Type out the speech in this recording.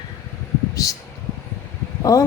Psst. Oh.